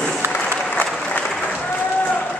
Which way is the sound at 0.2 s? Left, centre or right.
Right.